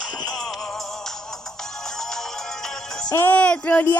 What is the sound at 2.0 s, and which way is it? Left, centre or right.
Music, centre.